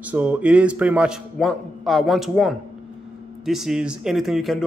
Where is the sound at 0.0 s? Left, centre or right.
Centre.